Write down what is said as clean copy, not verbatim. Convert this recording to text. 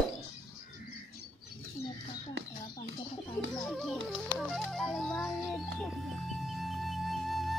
(no speech)